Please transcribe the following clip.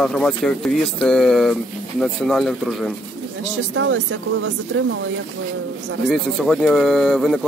Громадський активіст національних дружин. Що сталося, коли вас затримали? Як ви зараз? Дивіться, сьогодні виникла